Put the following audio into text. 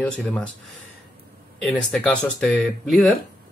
Unidos y demás. En este caso, este líder,